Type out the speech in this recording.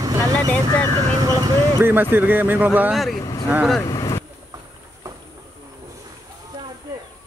நல்லா டேஸ்டா இருக்கு மீன் குழம்பு. எப்படி மஸ்தி இருக்கு மீன் குழம்பு? சூப்பரா இருக்கு.